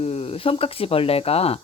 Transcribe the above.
솜깍지벌레가.